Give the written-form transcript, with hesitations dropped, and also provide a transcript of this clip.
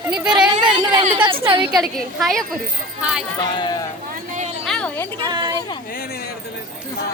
నీ పేరు ఏం పేరు? నువ్వు ఎందుకు వచ్చినావు ఇక్కడికి? హాయ్ అప్పుడు. హాయ్. ఎందుకు?